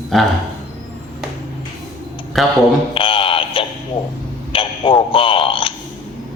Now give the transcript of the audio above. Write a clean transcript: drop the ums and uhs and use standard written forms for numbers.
ครับผม จับคู่ก็